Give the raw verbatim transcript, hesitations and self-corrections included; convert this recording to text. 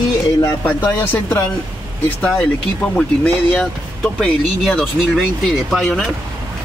Y en la pantalla central está el equipo multimedia tope de línea dos mil veinte de Pioneer.